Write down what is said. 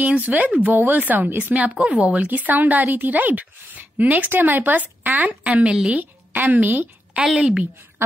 Begins with vowel sound, इसमें आपको vowel की साउंड आ रही थी, राइट। नेक्स्ट है हमारे पास an MLA, MA, LLB।